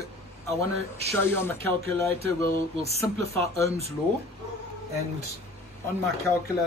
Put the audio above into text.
I want to show you on the calculator, we'll simplify Ohm's law, and on my calculator.